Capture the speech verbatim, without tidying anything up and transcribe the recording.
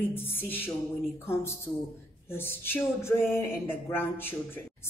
Decision when it comes to his children and the grandchildren.